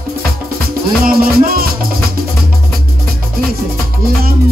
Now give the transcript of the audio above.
La mamá. Dice, la